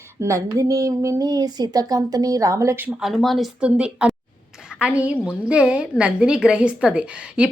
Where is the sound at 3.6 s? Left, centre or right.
Centre.